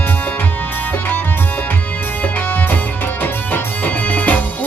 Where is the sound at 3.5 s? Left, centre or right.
Left.